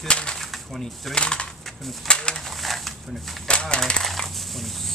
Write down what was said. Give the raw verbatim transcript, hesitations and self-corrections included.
Two, twenty-three, twenty-four, twenty-five, twenty-six.